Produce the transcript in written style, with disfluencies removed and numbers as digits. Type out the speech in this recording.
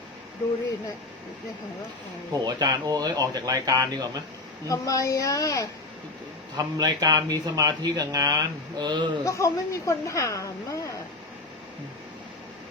ดูดินะเนี่ยหาว่าใคร โหอาจารย์โอ้เอ้ยออกจากรายการดีกว่าไหม ทำไมอ่ะ ทำรายการมีสมาธิกับงาน เออ ก็เขาไม่มีคนถามอ่ะ